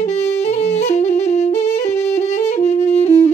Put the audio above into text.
(no speech)